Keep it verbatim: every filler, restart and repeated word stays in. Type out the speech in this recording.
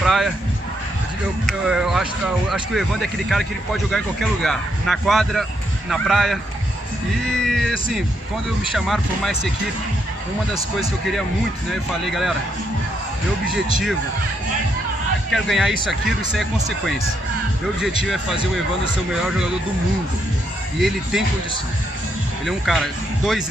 Praia. Eu, eu, eu acho, eu acho que o Evandro é aquele cara que ele pode jogar em qualquer lugar, na quadra, na praia. E assim, quando me chamaram para formar essa equipe, uma das coisas que eu queria muito, né? Eu falei: "Galera, meu objetivo, quero ganhar isso, aquilo, isso aí é consequência. Meu objetivo é fazer o Evandro ser o melhor jogador do mundo." E ele tem condição. Ele é um cara dois.